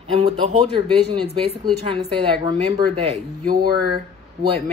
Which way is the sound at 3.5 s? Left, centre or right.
Right.